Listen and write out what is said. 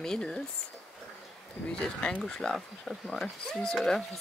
Mädels. Die Luise ist eingeschlafen. Schaut mal, süß, oder?